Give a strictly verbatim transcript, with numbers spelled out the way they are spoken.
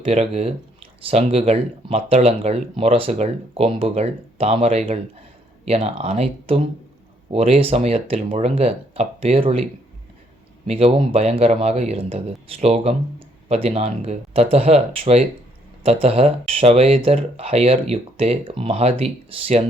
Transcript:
பிறகு சங்குகள், மத்தளங்கள், முரசுகள், கொம்புகள், தாமரைகள் என அனைத்தும் ஒரே சமயத்தில் முழங்க அப்பேரொளி மிகவும் பயங்கரமாக இருந்தது. ஸ்லோகம் பதினான்கு. ததஹ ஸ்வை ததஹ ஷவைதர்ஹயர்யுக்தே மகதி.